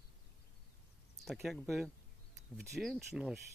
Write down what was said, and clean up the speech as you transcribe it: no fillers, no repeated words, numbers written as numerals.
Tak jakby wdzięczność.